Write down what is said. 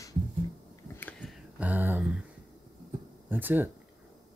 That's it.